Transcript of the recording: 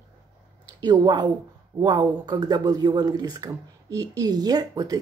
И wow, wow, как W в английском. И E, вот.